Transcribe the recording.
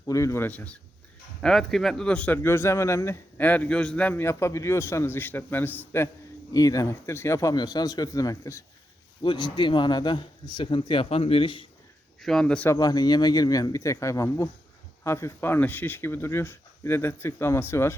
Blue vuracağız. Evet kıymetli dostlar, gözlem önemli. Eğer gözlem yapabiliyorsanız işletmenizde iyi demektir. Yapamıyorsanız kötü demektir. Bu ciddi manada sıkıntı yapan bir iş. Şu anda sabahleyin yeme girmeyen bir tek hayvan bu. Hafif karnı şiş gibi duruyor. Bir de tıklaması var.